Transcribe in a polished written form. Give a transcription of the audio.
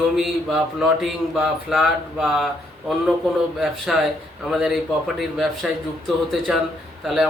জমি বা প্লটিং বা ফ্ল্যাট বা অন্য কোনো ব্যবসায়, আমাদের এই প্রপার্টির ব্যবসায় যুক্ত হতে চান, তাহলে।